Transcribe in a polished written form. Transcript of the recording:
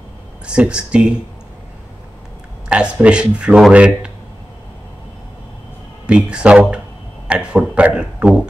60, aspiration flow rate peaks out at foot pedal 2.